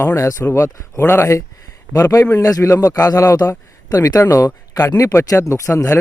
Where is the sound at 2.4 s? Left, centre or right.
Left.